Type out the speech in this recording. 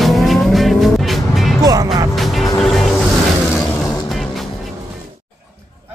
Go on, lad.